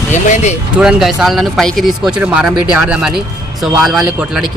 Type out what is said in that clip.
ఏమైంది చూడండి గైస్, వాళ్ళు నన్ను పైకి తీసుకొచ్చి మారం పెట్టి ఆడదామని. సో వాళ్ళే కొట్లాడి.